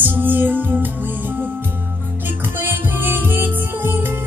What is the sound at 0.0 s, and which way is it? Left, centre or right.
Music, right.